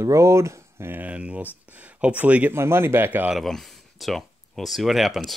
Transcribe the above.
The road, and we'll hopefully get my money back out of them. So we'll see what happens.